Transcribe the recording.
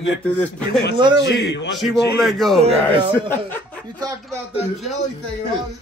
Get through this. Literally, she won't let go, guys. You talked about that jelly thing. And all.